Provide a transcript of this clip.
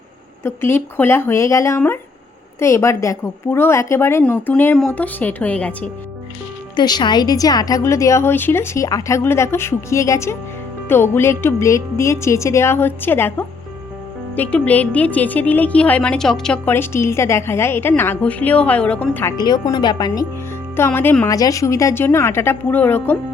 তো ক্লিপ খোলা হয়ে গেল আমার। তো এবার দেখো পুরো একেবারে নতুনের মতো সেট হয়ে গেছে। তো সাইডে যে আঠাগুলো দেওয়া হয়েছিল সেই আঠাগুলো দেখো শুকিয়ে গেছে। তো ওগুলো একটু ব্লেড দিয়ে চেঁচে দেওয়া হচ্ছে দেখো। তো একটু ব্লেড দিয়ে চেঁচে দিলে কি হয়, মানে চকচক করে স্টিলটা দেখা যায়। এটা না ঘষলেও হয়, ওরকম থাকলেও কোনো ব্যাপার নেই। তো আমাদের মাজার সুবিধার জন্য আটাটা পুরো ওরকম।